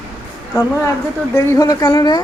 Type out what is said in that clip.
তন্ময়, আজকে তো দেরি হলো কেন রে?